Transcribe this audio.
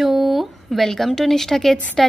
Welcome to Nishtha Kids Study.